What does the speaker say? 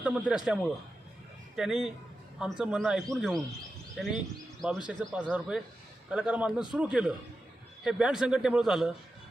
मंत्री असल्यामुळं त्यांनी आमचं म्हणणं ऐकून घेऊन त्यांनी 2200चं 5,000 रुपये कलाकार मानधन सुरू केलं. हे बँड संघटनेमुळं झालं.